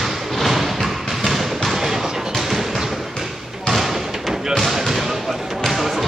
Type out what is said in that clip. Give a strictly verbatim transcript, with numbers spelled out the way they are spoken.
有点线。一个还有一个。